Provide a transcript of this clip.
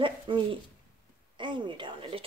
Let me aim you down a little.